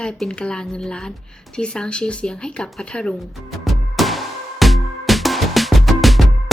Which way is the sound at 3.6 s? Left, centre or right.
Centre.